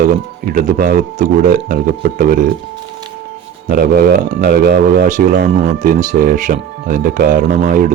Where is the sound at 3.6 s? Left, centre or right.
Right.